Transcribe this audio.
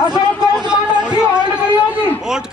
Ashok coach मांडा hold करियो जी। Hold.